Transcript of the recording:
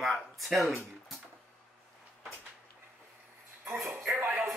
I'm telling you. Crucial. Everybody knows.